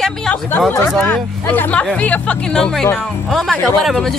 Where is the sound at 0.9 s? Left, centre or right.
Centre.